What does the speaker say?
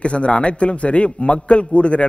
சந்திரன் அனைத்திலும் சரி, மக்கள் கூடுகிற.